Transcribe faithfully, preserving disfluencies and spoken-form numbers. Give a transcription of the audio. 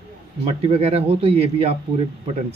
मट्टी वगैरह हो तो ये भी आप पूरे बटन।